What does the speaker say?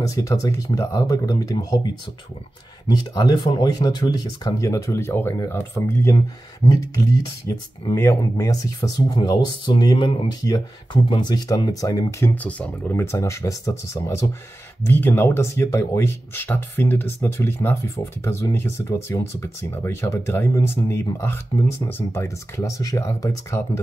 Es hier tatsächlich mit der Arbeit oder mit dem Hobby zu tun. Nicht alle von euch natürlich, es kann hier natürlich auch eine Art Familienmitglied jetzt mehr und mehr sich versuchen rauszunehmen und hier tut man sich dann mit seinem Kind zusammen oder mit seiner Schwester zusammen. Also wie genau das hier bei euch stattfindet, ist natürlich nach wie vor auf die persönliche Situation zu beziehen. Aber ich habe 3 Münzen neben 8 Münzen, es sind beides klassische Arbeitskarten.